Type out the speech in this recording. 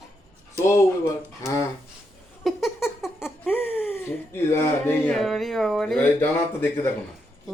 So এবার হ্যাঁ সত্যি, হ্যাঁ, নেই আর। ওরে বাবারে। এবার এই ডান হাতটা দেখতে দেখো না।